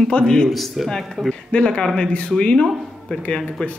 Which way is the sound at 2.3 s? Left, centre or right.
Centre.